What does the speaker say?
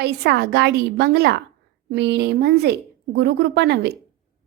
पैसा, गाडी, बंगला मिळणे म्हणजे गुरुकृपा नव्हे.